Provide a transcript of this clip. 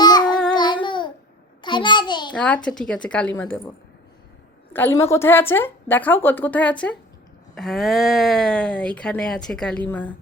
আচ্ছা ঠিক আছে, কালিমা দেবো। কালিমা কোথায় আছে দেখাও, কোথায় আছে? হ্যাঁ, এখানে আছে কালিমা।